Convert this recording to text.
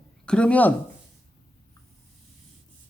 그러면.